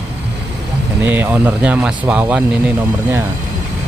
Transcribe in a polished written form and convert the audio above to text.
Ini ownernya Mas Wawan, ini nomornya.